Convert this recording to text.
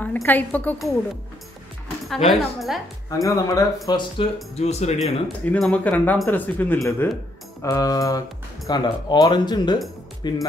കയ്പൊക്കെ കൂടും. അങ്ങനെ നമ്മുടെ ഫസ്റ്റ് ജ്യൂസ് റെഡിയാണ്. ഇനി നമുക്ക് രണ്ടാമത്തെ റെസിപ്പി എന്നുള്ളത് കണ്ട ഓറഞ്ച് ഉണ്ട്, പിന്നെ.